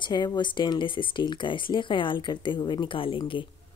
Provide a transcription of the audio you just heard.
है वो stainless steel का, इसलिए ख्याल करते हुए निकालेंगे।